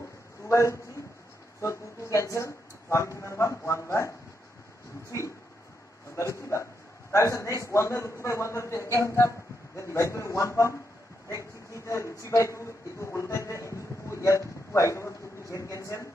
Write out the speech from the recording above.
2 by root 3. So 2 2 cancel. So আমি কিমান পাম? 1 by root 3, 1 by root 3 পাম। তাৰপিছত next 1 by root 2 by 1 by root 2 একে সংখ্যা, ডিভাইড কৰিলে 1 পাম। ঠিক সেইদৰে root 3 by 2, এইটো উল্টাই দিলে ইনটু 2, ইয়াত 2 আহি যাব, 2 2 গেট কেনচেল।